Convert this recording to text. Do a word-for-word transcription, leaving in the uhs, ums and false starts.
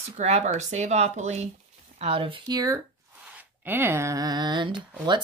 Grab our Savopoly out of here and let's